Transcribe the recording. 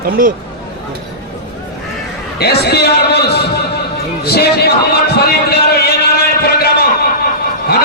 తమ్ముడు. SPR bulls Sheikh Mohammed Farid గారు, ఏ నారాయణపురం గ్రామం.